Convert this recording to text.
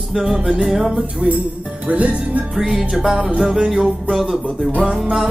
Nothing in between. Religion to preach about loving your brother, but they run by.